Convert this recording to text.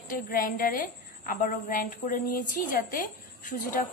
গ্রাইন্ডারে আবারও গ্রাইন্ড করে নিয়েছি যাতে সুজিটা।